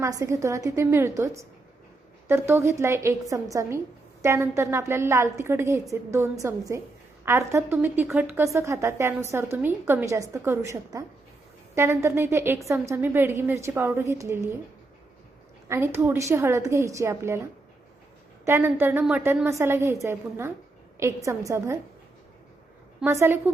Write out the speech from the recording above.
मासे घेतो ना तिथे मिळतोच, तर तो घेतला आहे 1 चमचा मी. त्यानंतर ना आपल्याला लाल तिखट घ्यायचे 2 चमचे. अर्थात तुम्ही तिखट कसं खाता त्यानुसार तुम्ही कमी जास्त करू शकता. त्यानंतर ना इथे 1 चमचा मी बेडगी मिरची पावडर घेतलेली आहे आणि थोडीशी हळद घ्यायची आहे आपल्याला. त्यानंतर ना मटण मसाला घ्यायचा आहे पुन्हा 1 चमचाभर. मसाले खूप.